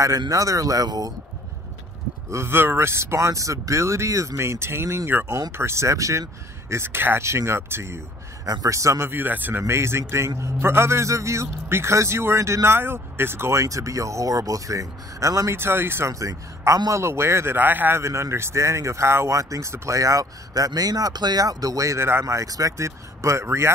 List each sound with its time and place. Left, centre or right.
0.3 s speech: right
2.3 s a man's voice: right
9.1 s a man's voice: right
15.6 s speech: right
16.1 s a man's voice: right
17.0 s speech: right
18.0 s a man's voice: right
22.2 s a man's voice: right